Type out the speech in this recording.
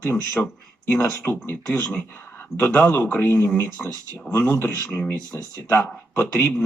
Тим, щоб і наступні тижні додали Україні міцності, внутрішньої міцності та потрібної.